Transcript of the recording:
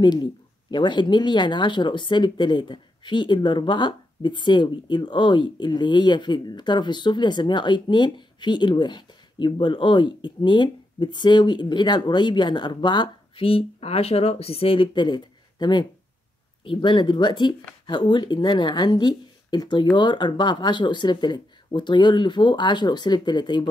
ملي، يا 1 ملي يعني 10 أس سالب 3 في الأربعة بتساوي ال I اللي هي في الطرف السفلي هسميها I 2 في الواحد، يبقى ال I 2 بتساوي البعيد على القريب يعني 4 في 10 أس سالب 3. تمام. يبقى أنا دلوقتي هقول إن أنا عندي التيار 4 في 10 أس سالب 3 والتيار اللي فوق 10 أس سالب 3، يبقى.